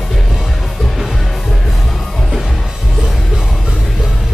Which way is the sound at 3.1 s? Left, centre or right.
Centre.